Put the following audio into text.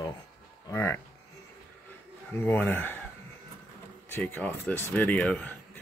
All right, I'm going to take off this video.